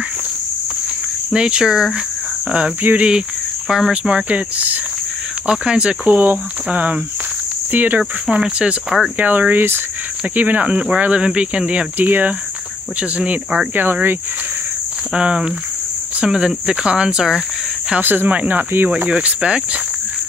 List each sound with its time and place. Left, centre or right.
1.3 s speech: centre
3.1 s cricket: centre
3.9 s speech: centre
6.1 s speech: right
15.1 s speech: centre
18.0 s speech: right
19.0 s speech: centre